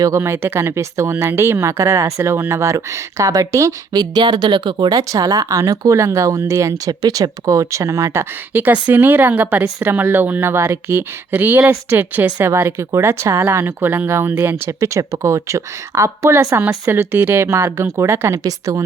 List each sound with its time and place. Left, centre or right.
0.0 s speech: right
3.9 s speech: right
4.9 s speech: right
8.6 s speech: right
10.5 s speech: right
14.8 s speech: right
16.9 s speech: right